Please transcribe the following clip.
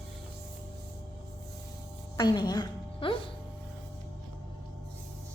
ไปไหนอ่ะ